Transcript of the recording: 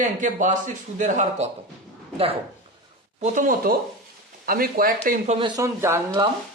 ব্যাংকে বার্ষিক সুদের হার কত? দেখো, প্রথমত আমি কয়েকটা ইনফরমেশন জানলাম।